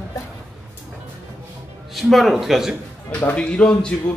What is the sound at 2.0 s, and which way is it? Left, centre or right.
Speech, centre.